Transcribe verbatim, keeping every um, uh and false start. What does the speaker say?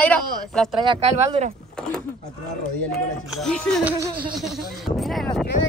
Mira, las trae acá el balde, mira. A la rodilla, la chingada. Mira, los plebes.